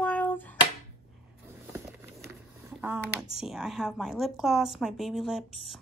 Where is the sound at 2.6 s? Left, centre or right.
Centre.